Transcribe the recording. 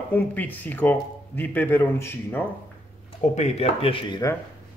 Un pizzico di peperoncino o pepe a piacere.